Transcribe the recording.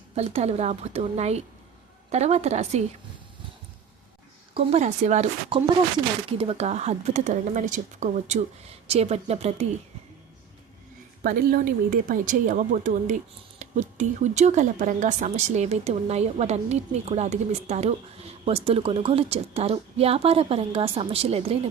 ఫలితాలు రాబోతూ ఉన్నాయి. తర్వాత రాశి కుంభరాశి వారు. కుంభరాశి వారికి ఇది ఒక అద్భుత తరుణమని చెప్పుకోవచ్చు. చేపట్టిన ప్రతి పనుల్లోని మీదే పైచేయి అవ్వబోతూ ఉంది. వృత్తి ఉద్యోగాల పరంగా సమస్యలు ఏవైతే ఉన్నాయో వాటన్నిటినీ కూడా అధిగమిస్తారు. వస్తువులు కొనుగోలు చేస్తారు. వ్యాపార పరంగా సమస్యలు ఎదురైన.